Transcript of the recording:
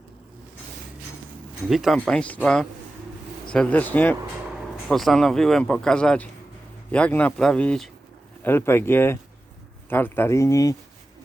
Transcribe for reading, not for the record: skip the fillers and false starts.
Witam Państwa serdecznie. Postanowiłem pokazać, jak naprawić LPG Tartarini.